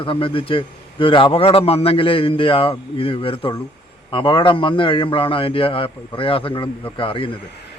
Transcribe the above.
സംബന്ധിച്ച് ഇതൊരു അപകടം വന്നെങ്കിലേ ഇതിന്റെ ഇത് വരത്തുള്ളൂ. അപകടം വന്നു കഴിയുമ്പോഴാണ് അതിന്റെ ആ പ്രയാസങ്ങളും ഇതൊക്കെ അറിയുന്നത്.